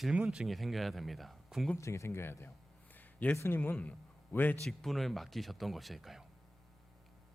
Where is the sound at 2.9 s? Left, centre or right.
Left.